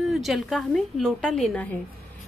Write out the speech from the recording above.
जल का हमें लोटा लेना है।